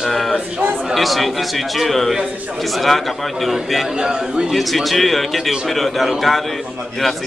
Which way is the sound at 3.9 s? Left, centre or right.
Centre.